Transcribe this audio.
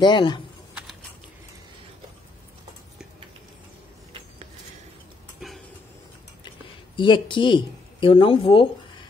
Dela. E aqui, eu não vou.